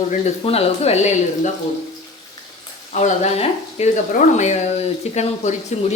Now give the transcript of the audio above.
ஒரு 2 ஸ்பூன் அளவுக்கு வெள்ளை எள்ளு இருந்தால் போதும். அவ்வளோதாங்க. இதுக்கப்புறம் நம்ம சிக்கனும் பொரித்து.